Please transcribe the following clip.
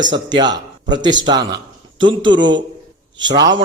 ಸತ್ಯ ಪ್ರತಿಷ್ಠಾನ, ತುಂತುರು ಶ್ರಾವಣ.